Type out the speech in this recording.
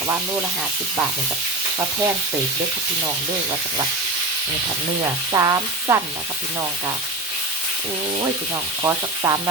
ว่าโลละ50 บาทนี่ก็ว่าแพงเติบเด้อค่ะพี่น้องเด้อว่าซั่นว่า นี่ค่ะเนื้อสามชั้นนะคะพี่น้องค่ะ โอ้ยพี่น้องขอสัก3